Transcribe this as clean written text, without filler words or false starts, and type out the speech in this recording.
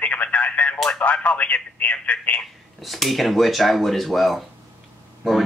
Think I'm a knife fanboy, so I'd probably get the DM15. Speaking of which, I would as well. What would